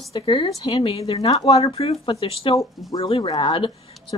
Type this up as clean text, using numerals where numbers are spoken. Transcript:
Stickers, handmade. They're not waterproof, but they're still really rad. So